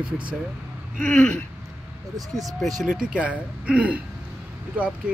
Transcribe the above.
Benefits है और इसकी स्पेशलिटी क्या है? ये जो आपके।